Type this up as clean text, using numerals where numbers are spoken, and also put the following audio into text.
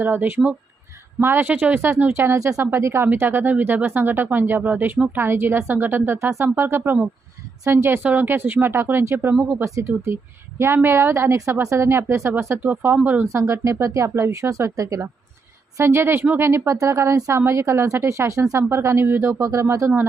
देशमुख, महाराष्ट्र 24 तास न्यूज चॅनलच्या संपादिका अमिता कदम, विदर्भ संघटक पंजाबराव देशमुख, ठाणे जिल्हा संघटन तथा संपर्क प्रमुख संजय सोळंके, सुषमा ठाकूर यांची प्रमुख उपस्थिती होती. या मेळाव्यात अनेक सभासदांनी आपले सभासदत्व फॉर्म भरून संघटनेप्रती आपला विश्वास व्यक्त केला. संजय देशमुख यांनी पत्रकार आणि सामाजिक कल्याणासाठी शासन संपर्क आणि विविध उपक्रमातून होणाऱ्या.